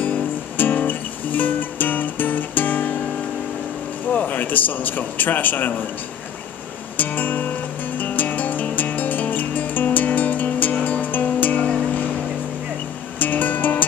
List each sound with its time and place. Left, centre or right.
0.6 s music: left
4.1 s a man's voice: left
7.0 s music: left
13.2 s music: left